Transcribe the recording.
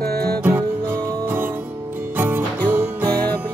Ever long. You'll never.